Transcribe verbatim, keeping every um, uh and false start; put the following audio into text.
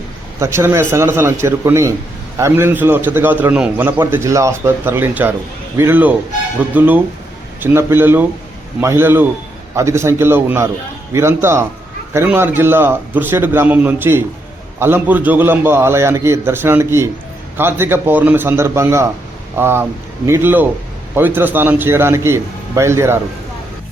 తక్షణమే సంఘటన స్థలానికి చేరుకుని అంబులెన్స్లో క్షతగాత్రులను వనపర్తి జిల్లా ఆసుపత్రికి తరలించారు. వీరిలో వృద్ధులు, చిన్నపిల్లలు, మహిళలు అధిక సంఖ్యలో ఉన్నారు. వీరంతా కరీంనగర్ జిల్లా దుర్శేడు గ్రామం నుంచి అలంపూర్ జోగులాంబ ఆలయానికి దర్శనానికి కార్తీక పౌర్ణమి సందర్భంగా ఆ, నీటిలో పవిత్ర స్నానం చేయడానికి బయలుదేరారు.